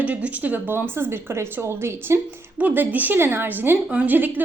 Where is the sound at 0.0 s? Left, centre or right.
Centre.